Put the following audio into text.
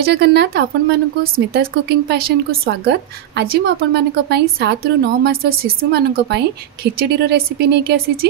ଜଗନ୍ନାଥ, ଆପଣମାନଙ୍କୁ ସ୍ମିତାସ୍ କୁକିଂ ପ୍ୟାସନକୁ ସ୍ୱାଗତ। ଆଜି ମୁଁ ଆପଣମାନଙ୍କ ପାଇଁ 7ରୁ 9 ମାସ ଶିଶୁମାନଙ୍କ ପାଇଁ ଖିଚଡ଼ିର ରେସିପି ନେଇକି ଆସିଛି।